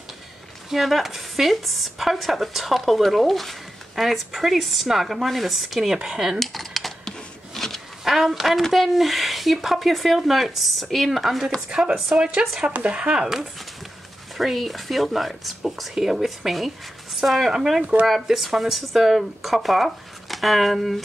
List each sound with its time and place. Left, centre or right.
0.7 s speech: centre
6.4 s computer keyboard: centre
8.0 s speech: centre
12.2 s speech: centre